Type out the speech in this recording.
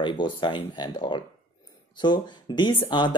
ribozyme and all. So these are the